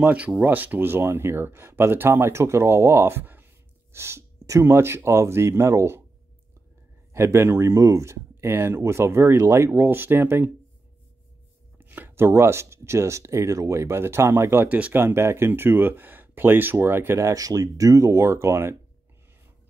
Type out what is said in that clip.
Much rust was on here. By the time I took it all off, too much of the metal had been removed. And with a very light roll stamping, the rust just ate it away. By the time I got this gun back into a place where I could actually do the work on it,